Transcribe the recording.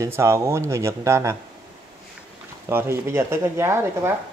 Xịn sò của người Nhật người ta nè. Rồi thì bây giờ tới cái giá đây các bác.